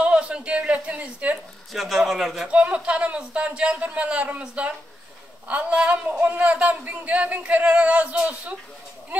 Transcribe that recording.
Olsun devletimizden, Jandarmalardan. Komutanımızdan, jandarmalarımızdan. Allah'ım onlardan bin bin kere razı olsun. Yine.